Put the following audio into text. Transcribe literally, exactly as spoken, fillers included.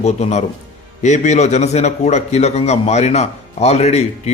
పోతున్నారు. ఏపీలో జనసేన కూడా కీలకంగా మారినా ఆల్రెడీ.